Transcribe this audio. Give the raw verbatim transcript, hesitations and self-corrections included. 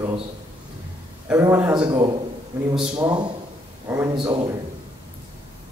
Goals. Everyone has a goal, when he was small or when he's older.